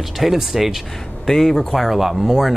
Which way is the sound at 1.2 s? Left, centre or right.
Centre.